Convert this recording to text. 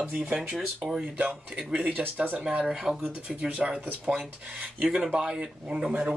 Of the Avengers or you don't. It really just doesn't matter how good the figures are at this point. You're going to buy it no matter.